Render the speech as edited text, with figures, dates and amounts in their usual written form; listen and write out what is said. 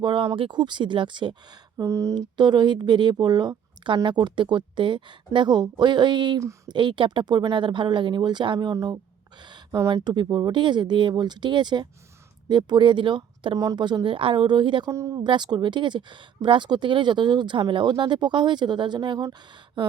বড়, আমাকে খুব শীত লাগছে। তো রোহিত বেরিয়ে পড়লো কান্না করতে করতে। দেখো ওই ওই এই ক্যাপটা পরবে না, তার ভালো লাগেনি, বলছে আমি অন্য মানে টুপি পরবো, ঠিক আছে। দিয়ে বলছে ঠিক আছে, দিয়ে পরিয়ে দিল তার মন পছন্দের। আর ও রোহিত এখন ব্রাশ করবে, ঠিক আছে। ব্রাশ করতে গেলে যত যত ঝামেলা, ওর দাঁতে পোকা হয়েছে তো তার জন্য এখন।